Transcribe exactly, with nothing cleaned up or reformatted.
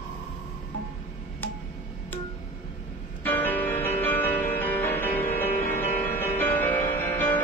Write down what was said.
(no speech)